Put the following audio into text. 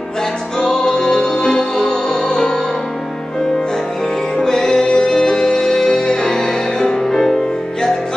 Let's go anywhere. Yeah, the